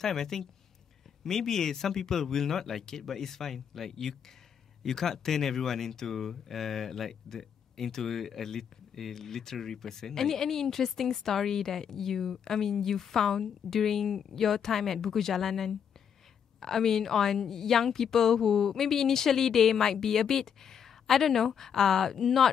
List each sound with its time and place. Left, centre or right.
0.0 s speech: centre